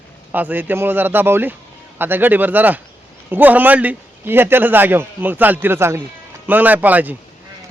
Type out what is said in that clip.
असं आहे, त्यामुळं जरा दबावली. आता गडीभर जरा गोहर मांडली की त्याला जाग्यावर मग चालतील चांगली, मग नाही पळायची.